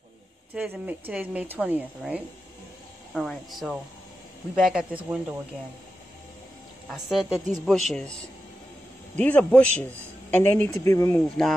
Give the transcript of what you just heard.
Today's May 20th, right? All right, so we back at this window again. I said that these bushes, these are bushes, and they need to be removed. Now,